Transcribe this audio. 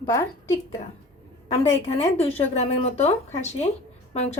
বা টিক্কা। আমরা এখানে 200 গ্রামের মতো খাসি মাংস।